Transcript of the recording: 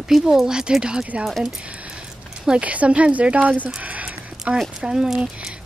People let their dogs out, and like sometimes their dogs aren't friendly.